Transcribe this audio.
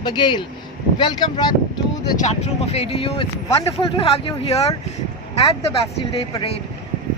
Baghel, welcome back to the chat room of ADU. It's wonderful to have you here at the Bastille Day Parade.